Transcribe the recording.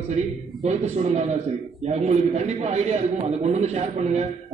சரி, 12th ஸ்டூடெண்டாக இருந்தாலும் சரி, உங்களுக்கு கண்டிப்பா ஐடியா இருக்கும். அதை கொண்டு வந்து ஷேர் பண்ணுங்க.